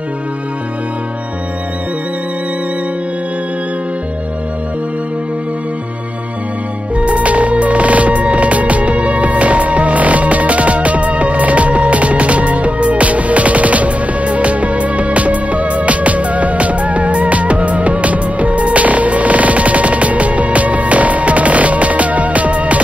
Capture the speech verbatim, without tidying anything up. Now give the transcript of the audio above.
(no speech)